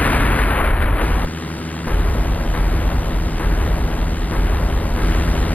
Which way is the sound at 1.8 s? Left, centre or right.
Left.